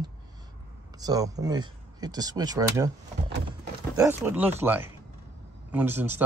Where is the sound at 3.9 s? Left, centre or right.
Centre.